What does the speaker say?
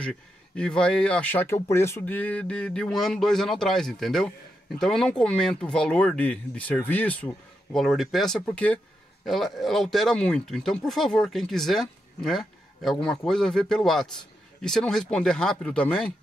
E vai achar que é o preço de um ano, 2 anos atrás, entendeu? Então eu não comento o valor de serviço, o valor de peça, porque ela altera muito. Então, por favor, quem quiser, né, é alguma coisa, vê pelo WhatsApp. E se não responder rápido também,